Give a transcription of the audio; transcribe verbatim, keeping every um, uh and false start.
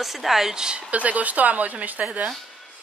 Cidade. Você gostou, amor, de Amsterdã?